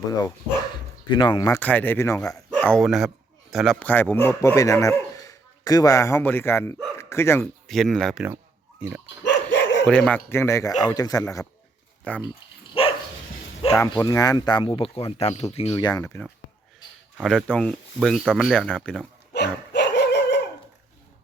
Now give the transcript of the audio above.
เบิ่งเอา พี่น้องมักค่ายใดพี่น้องก็เอานะครับสำหรับค่ายผมบ่เป็นหยังนะครับ คือว่าเฮาบริการคือจังเห็นแหละครับพี่น้องนี่แหละ ผู้ใดมักจังใดก็เอาจังซั่นล่ะครับ ตามผลงานตามอุปกรณ์ตามทุกสิ่งทุกอย่างนะพี่น้อง เอาเดี๋ยวต้องเบิ่งตอนมันแล้วนะครับพี่น้องนะครับ